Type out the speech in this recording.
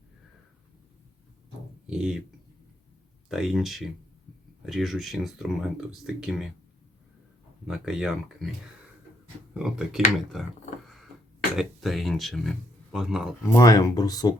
Та інші ріжучі інструменти ось такими накаямками. Ну, такими та іншими. Погнали. Маємо брусок.